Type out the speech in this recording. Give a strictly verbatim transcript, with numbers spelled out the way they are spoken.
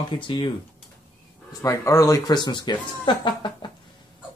To you. It's my early Christmas gift.